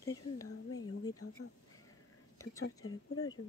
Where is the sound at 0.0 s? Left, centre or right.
Centre.